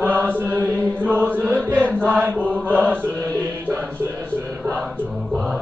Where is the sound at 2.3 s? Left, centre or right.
Left.